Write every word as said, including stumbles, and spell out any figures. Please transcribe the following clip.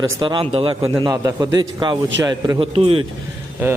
Ресторан, далеко не треба ходити, каву, чай приготують. Е,